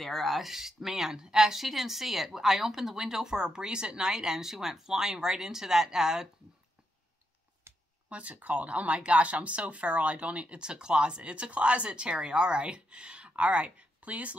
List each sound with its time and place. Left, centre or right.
0.0 s a woman's voice: centre
1.6 s a woman's voice: centre
8.1 s speech: right